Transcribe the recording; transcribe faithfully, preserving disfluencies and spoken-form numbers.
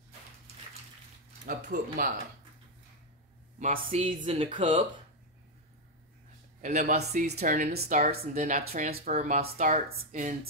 I put my, my seeds in the cup and let my seeds turn into starts, and then I transfer my starts into